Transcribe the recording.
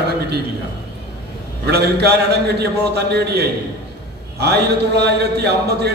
ഇടം കിട്ടിയിട്ടില്ല. ഇവിടെ നിൽക്കാൻ ഇടം കിട്ടിയപ്പോൾ തന്റെ ഇടിയായി. 1957.